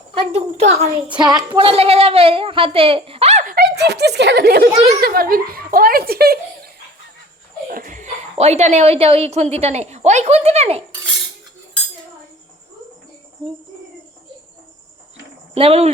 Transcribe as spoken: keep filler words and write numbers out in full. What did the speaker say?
আর দুটো হবে। ছ্যাক পড়া লেগে যাবে হাতে। আহ, এই চিপচিস কেন রে? তুলতে পারবি না। ওই চি- ওইটা নে, ওইটা, ওই খুন্তিটা নে, ওই খুন্তিটা নে। না, এবার।